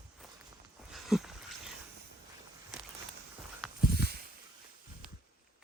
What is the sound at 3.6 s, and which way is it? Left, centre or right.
Walk, centre.